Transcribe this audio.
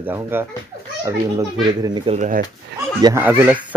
जाऊंगा। अभी उन लोग धीरे धीरे निकल रहा है। यहाँ अभी।